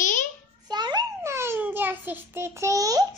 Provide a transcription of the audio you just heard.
7 9 ja 63.